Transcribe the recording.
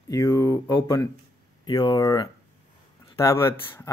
You open your tablet.